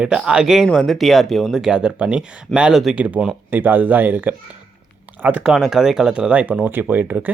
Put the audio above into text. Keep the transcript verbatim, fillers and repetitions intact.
Again வந்து டிஆர்பியை வந்து gather பண்ணி மேலே தூக்கிட்டு போகணும். இப்போ அதுதான் இருக்குது. அதுக்கான கதைக்களத்தில் தான் இப்போ நோக்கி போயிட்டுருக்கு.